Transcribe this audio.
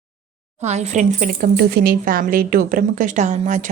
Hi friends, welcome to Cine Family 2. ప్రముఖ star మా.